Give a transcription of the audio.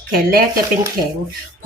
แขนแรกจะเป็นแขน